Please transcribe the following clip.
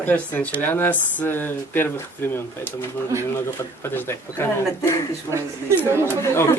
First century. Она с первых времен, поэтому нужно немного подождать. Пока خلينا نمد هيك شوي صغير. Okay.